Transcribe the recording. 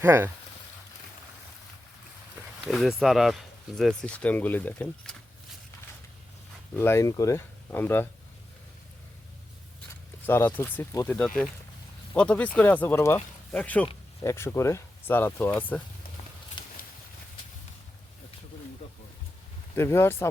হ্যাঁ, এই যে চারার যে সিস্টেমগুলি দেখেন, লাইন করে আমরা চারা থুচ্ছি। প্রতিটাতে কত পিস করে আছে বড় বাপ? 100। 100 করে চারা থোয়া আছে। তো ভিউয়ার্স।